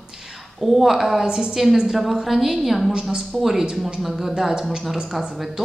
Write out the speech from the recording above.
О системе здравоохранения можно спорить, можно гадать, можно рассказывать.